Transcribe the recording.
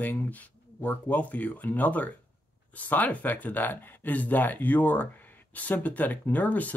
Things work well for you. Another side effect of that is that your sympathetic nervous